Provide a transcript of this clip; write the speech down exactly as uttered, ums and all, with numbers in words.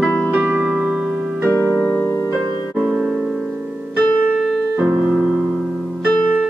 (no speech)